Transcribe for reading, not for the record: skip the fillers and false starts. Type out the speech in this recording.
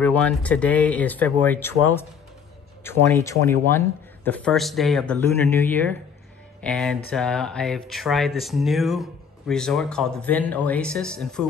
Everyone, today is February 12th, 2021, the first day of the Lunar New Year, and I have tried this new resort called VinOasis in Phu